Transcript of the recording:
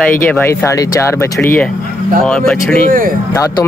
के भाई 4.5 बछड़ी है और बछड़ी दांतों।